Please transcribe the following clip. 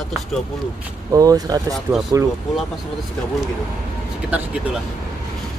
120. Oh, 120. 120 apa 130 gitu. Sekitar segitulah.